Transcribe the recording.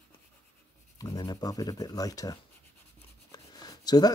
And then above it a bit lighter. So that